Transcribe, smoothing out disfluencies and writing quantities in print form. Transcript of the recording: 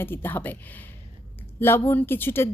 দিতে হবে। লবণ কিছুটা।